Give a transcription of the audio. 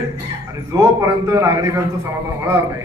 आणि जोपर्यंत नागरिकांचं समाधान होणार नाही.